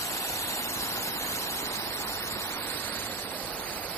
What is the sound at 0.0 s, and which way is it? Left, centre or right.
Waterfall, left.